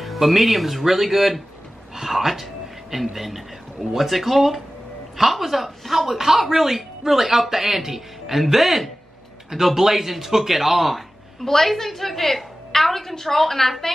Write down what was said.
But medium is really good. Hot, and then what's it called? Hot was up, hot really, really up the ante. And then the Blazin' took it on. Blazin' took it out of control, and I think